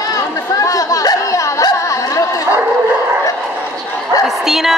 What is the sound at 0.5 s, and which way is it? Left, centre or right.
Chatter, left.